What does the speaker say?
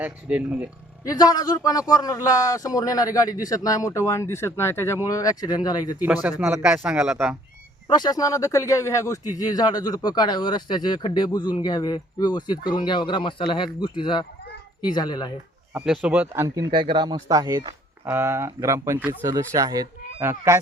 Accident म्हणजे? हे झाडा झुडपाना कॉर्नरला समोर नेणारी गाडी दिसत नाही, मोठं वाहन दिसत नाही, त्याच्यामुळे ॲक्सिडेंट झाला इथे 3 वर्षाखाली. प्रशासनाला काय सांगाल आता? प्रशासनानं दखल घ्यावी ह्या गोष्टीची, झाडं झुडपं काढावे, रस्त्याचे खड्डे बुजून घ्यावे, व्यवस्थित करून घ्यावं. ग्रामस्थाला ह्या गोष्टीचा ही झालेला आहे. आपल्यासोबत आणखीन काय ग्रामस्थ आहेत, ग्रामपंचायत सदस्य आहेत, काय?